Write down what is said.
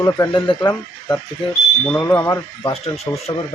প্যান্ডেল দেখলাম, তার থেকে মনে হলো আমার বাস স্ট্যান্ড সবুজ সংঘের।